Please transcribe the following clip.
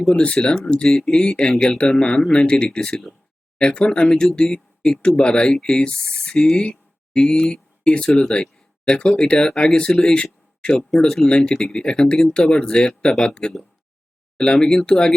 বলেছিলাম যে এই অ্যাঙ্গেলটার মান 90 ডিগ্রি ছিল। এখন আমি যদি একটু বাড়াই, এই CDA চলে যাই, দেখো এটা আগে ছিল এই সম্পূর্ণটা ছিল 90 ডিগ্রি, এখান থেকে কিন্তু আবার জেডটা বাদ গেল। তাহলে আমি কিন্তু আগে